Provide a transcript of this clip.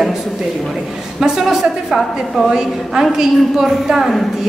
Superiore. Ma sono state fatte poi anche importanti